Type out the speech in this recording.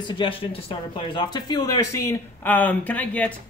Suggestion to start our players off to fuel their scene. Can I get